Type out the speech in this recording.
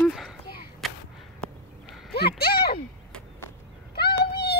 Got them! Kyrie!